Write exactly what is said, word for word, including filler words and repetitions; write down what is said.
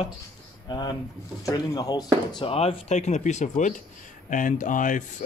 Um, drilling the holes through it. So I've taken a piece of wood and I've